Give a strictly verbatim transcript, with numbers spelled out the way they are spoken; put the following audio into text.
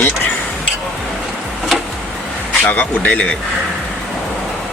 เราก็อุดได้เลย